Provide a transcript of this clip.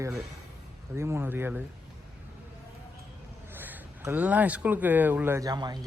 ரியாலு, 13 ரியாலு. எல்லாம் ஸ்கூலுக்கு உள்ள ஜாமான் இங்கே.